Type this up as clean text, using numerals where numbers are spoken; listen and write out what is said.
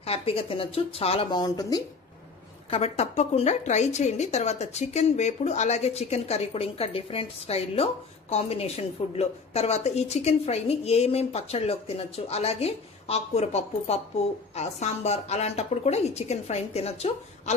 హ్యాపీగా తినచ్చు, చాలా బాగుంటుంది. కాబట్టి తప్పకుండా ట్రై చేయండి. తర్వాత చికెన్ వేపుడు, అలాగే చికెన్ కర్రీ కూడా ఇంకా డిఫరెంట్ స్టైల్లో కాంబినేషన్ ఫుడ్లో. తర్వాత ఈ చికెన్ ఫ్రైని ఏమేం పచ్చళ్ళలోకి తినచ్చు, అలాగే ఆకుకూర పప్పు, సాంబార్ అలాంటప్పుడు కూడా ఈ చికెన్ ఫ్రైని తినచ్చు.